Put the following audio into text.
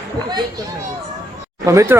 તો મિત્રો.